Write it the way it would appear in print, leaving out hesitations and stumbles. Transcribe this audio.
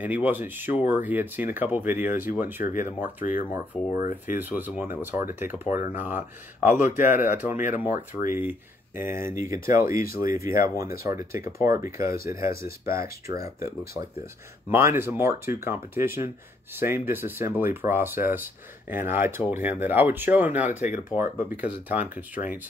And he wasn't sure. He had seen a couple videos. He wasn't sure if he had a Mark III or Mark IV, if his was the one that was hard to take apart or not. I looked at it. I told him he had a Mark III, and you can tell easily if you have one that's hard to take apart because it has this back strap that looks like this. Mine is a Mark II competition, same disassembly process, and I told him that I would show him how to take it apart, but because of time constraints,